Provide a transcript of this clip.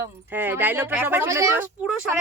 হ্যাঁ, ডায়লগটা সবাই শুনেছো? পুরো।